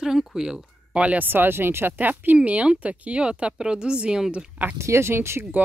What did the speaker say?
tranquilo. Olha só, gente, até a pimenta aqui, ó, tá produzindo. Aqui a gente gosta.